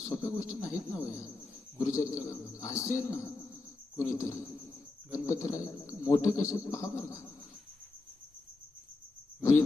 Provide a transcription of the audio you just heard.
सोप्या गोष्टी नाहीत ना हो या. गुरुचरित्र असेल ना कुणीतरी. गणपतीराय मोठे कसे पहा बरं का.